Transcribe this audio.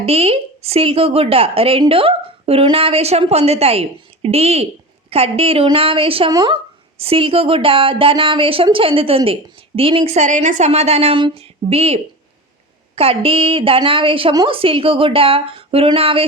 కడ్డీ, సిల్క్ గుడ్డ రెండు రుణావేశం పొందుతాయి. డి కడ్డీ రుణావేశము, సిల్క్ గుడ్డ ధనావేశం చెందుతుంది. దీనికి సరైన సమాధానం బి కడ్డీ ధనావేశము, సిల్క్ గుడ్డ రుణావేశం.